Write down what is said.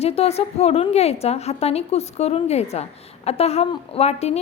म्हणजे तो असं फोडून घ्यायचा, हाताने कुस्करून घ्यायचा. आता हा वाटीने.